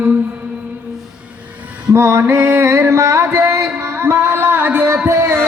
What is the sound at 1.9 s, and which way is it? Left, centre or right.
Music, right.